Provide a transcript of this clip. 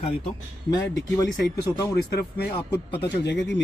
दिखा देता हूँ। मैं डिक्की वाली साइड पे सोता हूँ और इस तरफ में आपको पता चल जाएगा कि।